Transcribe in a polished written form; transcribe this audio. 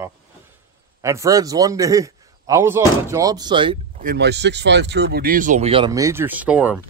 And friends, one day I was on a job site in my 6.5 turbo diesel and we got a major storm.